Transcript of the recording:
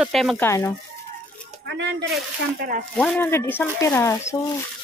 Te, magkano? 100 isang peraso. 100 isang piraso.